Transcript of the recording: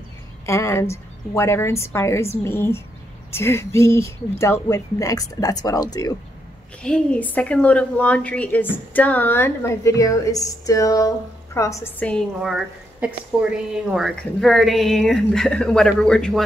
And whatever inspires me to be dealt with next, that's what I'll do. Okay, second load of laundry is done. My video is still processing or exporting or converting, whatever word you want.